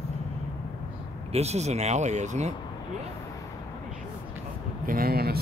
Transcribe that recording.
This is an alley, isn't it? Yeah, pretty sure it's public. Then I want to